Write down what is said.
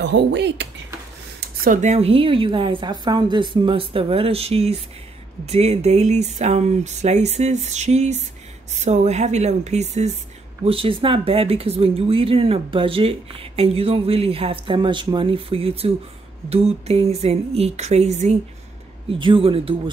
A whole week. So down here, you guys, I found this mozzarella cheese, daily slices cheese. So I have 11 pieces, which is not bad because when you eat it in a budget and you don't really have that much money for you to do things and eat crazy, you're gonna do what